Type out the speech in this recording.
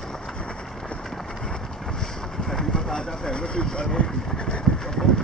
Lieber da der Fernseher.